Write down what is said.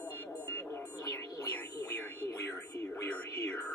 We are here. We are here. We are here. We are here.